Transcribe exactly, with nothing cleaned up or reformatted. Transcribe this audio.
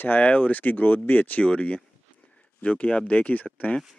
आया है और इसकी ग्रोथ भी अच्छी हो रही है, जो कि आप देख ही सकते हैं।